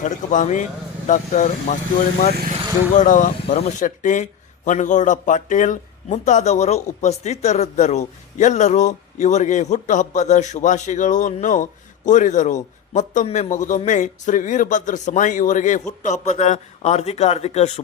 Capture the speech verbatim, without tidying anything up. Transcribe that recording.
ಖಡಕಬಾವಿ, doctor ಮಾಸ್ತಿಹೊಳಿಮಠ್, Shivagowda ಭರಮಶೆಟ್ಟಿ, ಹೊನಗೌಡ Patil ಮುಂತಾದವರು ಉಪಸ್ಥಿತರಿದ್ದರು. ಎಲ್ಲರೂ ಇವರಿಗೆ ಹುಟ್ಟುಹಬ್ಬದ ಶುಭಾಶಯಗಳನ್ನು ಕೋರಿದರು. ಮತ್ತೊಮ್ಮೆ ಮಗದೊಮ್ಮೆ ಶ್ರೀ ವೀರಭದ್ರ ಸಮಾಯಿ ಇವರಿಗೆ ಹುಟ್ಟುಹಬ್ಬದ ಹಾರ್ದಿಕ ಹಾರ್ದಿಕ ಶುಭ.